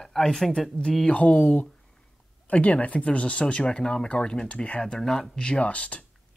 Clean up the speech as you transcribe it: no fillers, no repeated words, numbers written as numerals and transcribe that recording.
I think that the whole, again, I think there's a socioeconomic argument to be had there, not just